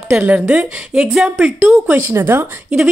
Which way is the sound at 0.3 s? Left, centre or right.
Right.